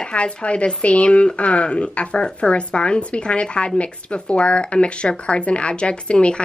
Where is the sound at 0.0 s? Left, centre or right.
Left.